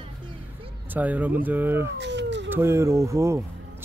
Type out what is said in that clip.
자, 여러분들 토요일 오후.